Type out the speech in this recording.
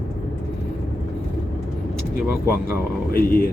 ที่ว่าขวางเขาเอาไอ้